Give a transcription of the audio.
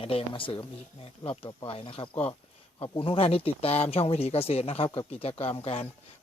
แดงมาเสริมอีกในรอบต่อไปนะครับ ก็ขอบคุณทุกท่านที่ติดตามช่องวิถีเกษตรนะครับ กับกิจกรรมการ